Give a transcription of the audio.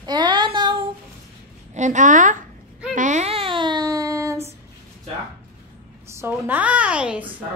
And a pants. So nice.